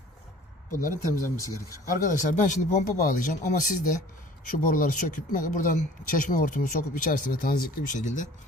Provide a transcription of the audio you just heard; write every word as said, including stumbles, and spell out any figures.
Bunların temizlenmesi gerekir. Arkadaşlar, ben şimdi pompa bağlayacağım ama siz de şu boruları söküp buradan çeşme hortumu sokup içerisine tanzikli bir şekilde.